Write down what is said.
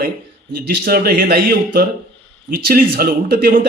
नाही. म्हणजे डिस्टर्ब हे नाही आहे उत्तर, विचलित झालो. उलट ते म्हणते.